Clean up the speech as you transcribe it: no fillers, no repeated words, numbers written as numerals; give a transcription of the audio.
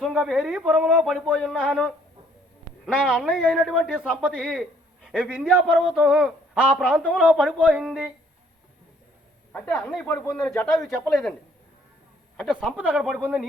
శృంగవేరీపురంలో పడిపోయి ఉన్నాను. నా అన్నయ్య అయినటువంటి సంపతి వింధ్యా పర్వతం ఆ ప్రాంతంలో పడిపోయింది. అంటే అన్నయ్య పడిపోయిందని జటాయు చెప్పలేదండి. అంటే సంపద అక్కడ పడిపోయిందని.